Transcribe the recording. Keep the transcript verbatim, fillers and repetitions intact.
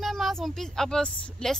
Mal so ein bisschen, aber es lässt